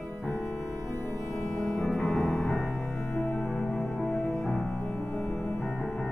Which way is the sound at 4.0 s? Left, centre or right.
Centre.